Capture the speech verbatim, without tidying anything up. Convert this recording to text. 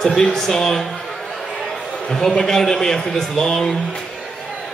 It's a big song. I hope I got it in me after this long.